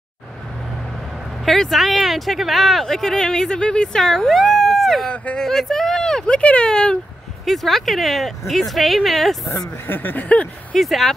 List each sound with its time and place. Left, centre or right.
1.4 s speech: centre
5.1 s speech: centre
5.4 s speech: centre
9.8 s a sound: left
10.8 s speech: centre